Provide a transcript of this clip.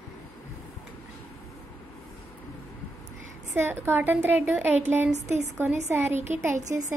Cotton thread 8 lines తీసుకొని శారీకి టై చేసే.